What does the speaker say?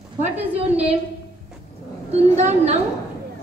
What is your name? Tunda nang.